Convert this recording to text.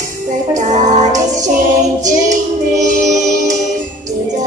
But God is changing me.